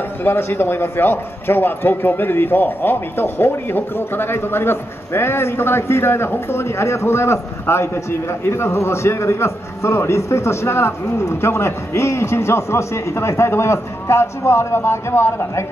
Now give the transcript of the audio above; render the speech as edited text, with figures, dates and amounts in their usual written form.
素晴らしいと思いますよ。今日は東京ヴェルディと水戸ホーリーホックの戦いとなりますね。水戸から来ていただいて本当にありがとうございます。相手チームがいるからこそ試合ができます。それをリスペクトしながら、今日もね、いい一日を過ごしていただきたいと思います。勝ちもあれば負けもあればね。